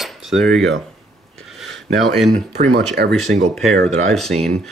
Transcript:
So there you go. Now, in pretty much every single pair that I've seen,